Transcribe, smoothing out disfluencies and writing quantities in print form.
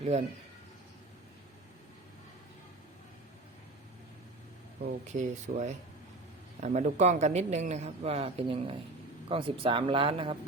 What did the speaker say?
เลื่อน โอเค สวย มาดูกล้องกันนิดนึงนะครับว่าเป็นยังไง กล้อง 13 ล้านนะครับ